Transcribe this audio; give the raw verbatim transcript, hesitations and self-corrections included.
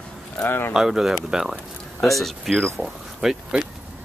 I don't know. I would rather have the Bentley. This I, is beautiful. Wait, wait.